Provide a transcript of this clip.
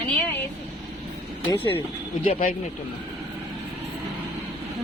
వేసేది ఉజ్జ పైకి నెట్టున్నా.